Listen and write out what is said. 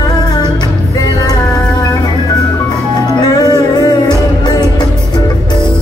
(no speech)